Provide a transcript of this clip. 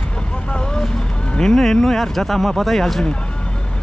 हिँड्नु हिँड्नु यार, जता म बताइहाल्छु नि।